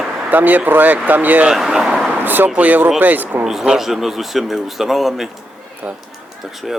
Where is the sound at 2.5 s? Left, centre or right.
Right.